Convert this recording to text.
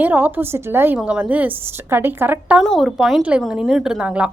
ஆப்போசிட்டில் இவங்க வந்து கரெக்டான ஒரு பாயிண்டில் இவங்க நின்றுட்டு இருந்தாங்களாம்.